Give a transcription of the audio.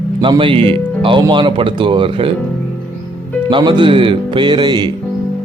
நம்மை அவமானப்படுத்துபவர்கள், நமது பெயரை